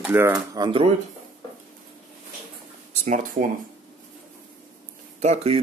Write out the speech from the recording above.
Для Android смартфонов, так и